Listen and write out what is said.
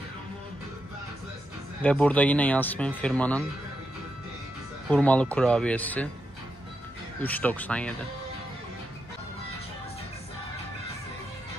Ve burada yine Yasmin firmanın hurmalı kurabiyesi 3.97.